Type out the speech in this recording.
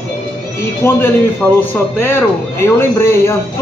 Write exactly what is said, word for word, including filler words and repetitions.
E quando ele me falou Sotero, eu lembrei,